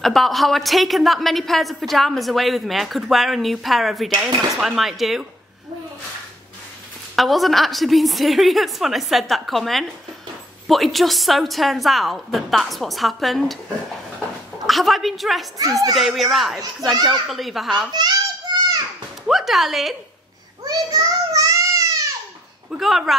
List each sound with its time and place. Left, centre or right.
0.0 s a woman's voice: centre
7.2 s a woman's voice: centre
14.7 s a woman's voice: centre
17.9 s children playing: right
19.2 s a woman's voice: centre
20.6 s child singing: right
22.7 s a woman's voice: centre